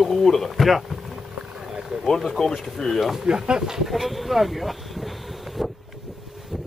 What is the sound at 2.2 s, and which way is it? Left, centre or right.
Speech, centre.